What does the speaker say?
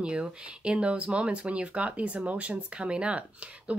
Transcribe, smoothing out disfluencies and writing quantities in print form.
you in those moments when you've got these emotions coming up. The